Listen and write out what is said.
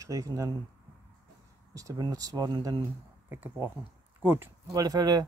Schräg und dann ist der benutzt worden und dann weggebrochen. Gut, auf alle Fälle.